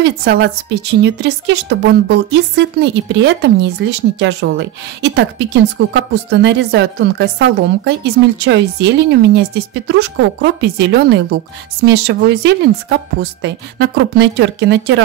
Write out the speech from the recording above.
Салат с печенью трески, чтобы он был и сытный, и при этом не излишне тяжелый. Итак, пекинскую капусту нарезаю тонкой соломкой, измельчаю зелень, у меня здесь петрушка, укроп и зеленый лук. Смешиваю зелень с капустой. На крупной терке натираю